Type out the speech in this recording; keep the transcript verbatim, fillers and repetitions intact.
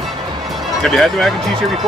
Have you had the mac and cheese here before?